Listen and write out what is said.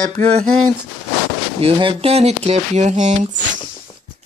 Clap your hands. You have done it. Clap your hands.